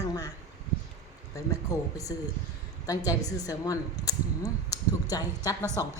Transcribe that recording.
งมา ไปแมคโครไปซื้อ ตั้งใจไปซื้อแซลมอน ถูกใจจัดมาสองแ